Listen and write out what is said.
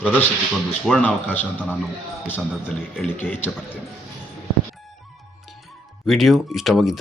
ಪ್ರದರ್ಶಿಸಲಿಕ್ಕೆ ಒಂದು ಸುವರ್ಣ ಅವಕಾಶ ಅಂತ ನಾನು ಈ ಸಂದರ್ಭದಲ್ಲಿ ಹೇಳಲಿಕ್ಕೆ ಇಚ್ಛೆಪಡ್ತೇನೆ. ವಿಡಿಯೋ ಇಷ್ಟವಾಗಿದ್ದರೆ.